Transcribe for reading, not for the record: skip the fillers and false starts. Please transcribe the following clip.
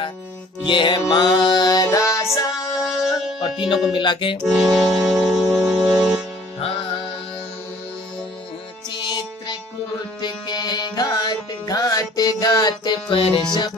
ये है मा धा सा, और तीनों को मिला के हाँ, चित्रकूट के घाट घाट घाट पर।